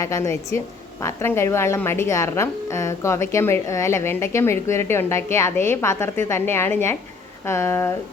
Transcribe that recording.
ഉണ്ടാക്കാമെന്ന് വെച്ച് പാത്രം കഴുകാനുള്ള മടി കാരണം കോവയ്ക്ക അല്ല വെണ്ടയ്ക്ക മെഴുക്കുപുരട്ടി ഉണ്ടാക്കിയ അതേ പാത്രത്തിൽ തന്നെയാണ് ഞാൻ.